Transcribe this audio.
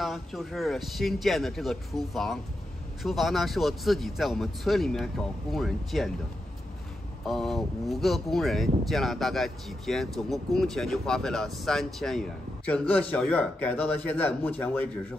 就是新建的这个厨房，厨房呢是我自己在我们村里面找工人建的，5个工人建了大概几天，总共工钱就花费了3000元。整个小院儿改造到现在，目前为止是。